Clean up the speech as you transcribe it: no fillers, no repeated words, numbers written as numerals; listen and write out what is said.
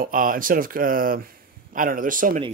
Instead of, I don't know, there's so many.